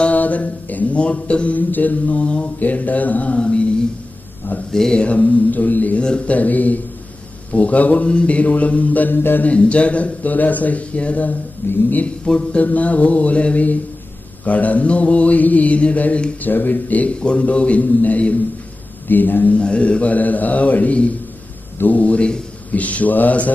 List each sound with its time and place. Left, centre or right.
0.1 s mantra: left
1.7 s mantra: left
3.3 s mantra: centre
4.5 s mantra: left
5.9 s mantra: left
9.5 s mantra: left
11.6 s speech: left
12.4 s mantra: left
16.4 s mantra: left
19.5 s mantra: left